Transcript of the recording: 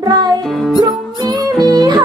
ไรพรุ่งนี้มี